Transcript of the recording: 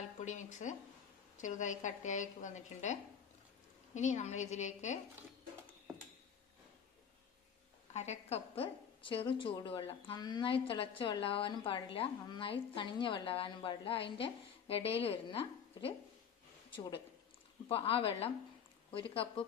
പാൽപ്പൊടി മിക്സ് ചെറുതായി കട്ടയായി വന്നിട്ടുണ്ട്. ഇനി നമ്മൾ ഇതിലേക്ക് അര കപ്പ് ചെറു ചൂടുവെള്ളം, നന്നായി തിളച്ച വെള്ളമാകാനും പാടില്ല, നന്നായി തണിഞ്ഞ വെള്ളമാകാനും പാടില്ല, അതിന്റെ ഇടയിൽ വരുന്ന ഒരു ചൂട്. അപ്പോൾ ആ വെള്ളം ഒരു കപ്പ്.